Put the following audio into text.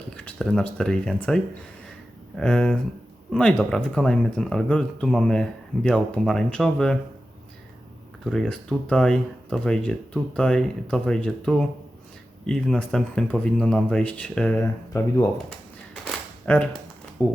Takich 4 na 4 i więcej. No i dobra, wykonajmy ten algorytm. Tu mamy biało-pomarańczowy, który jest tutaj, to wejdzie tutaj, to wejdzie tu i w następnym powinno nam wejść prawidłowo. R, U.